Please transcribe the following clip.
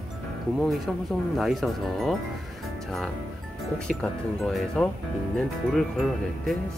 구멍이 송송 나 있어서 자, 곡식 같은 거에서 있는 돌을 걸러낼 때.